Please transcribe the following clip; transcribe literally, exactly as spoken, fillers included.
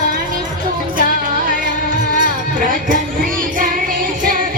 ગણેશ તુંગાળા. પ્રથમ શ્રી ગણેશ.